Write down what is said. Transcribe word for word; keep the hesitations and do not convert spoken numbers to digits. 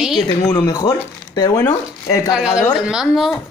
Que tengo uno mejor, pero bueno, el cargador, cargador del mando.